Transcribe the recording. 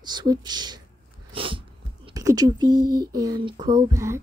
Switch, Pikachu V, and Crobat.